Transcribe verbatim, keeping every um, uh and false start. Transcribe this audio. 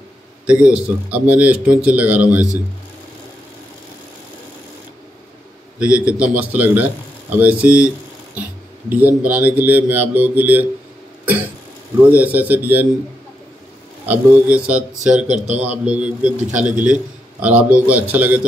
देखिए दोस्तों, अब मैंने स्टोन चेन लगा रहा हूँ ऐसे, देखिए कितना मस्त लग रहा है। अब ऐसी डिज़ाइन बनाने के लिए मैं आप लोगों के लिए रोज़ ऐसे ऐसे डिज़ाइन आप लोगों के साथ शेयर करता हूँ, आप लोगों को दिखाने के लिए। और आप लोगों को अच्छा लगे तो।